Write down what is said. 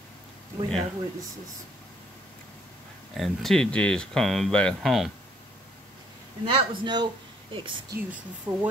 We have witnesses. And TJ is coming back home. And that was no excuse for what.